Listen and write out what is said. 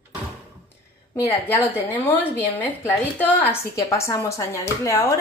Mirad, ya lo tenemos bien mezcladito, así que pasamos a añadirle ahora.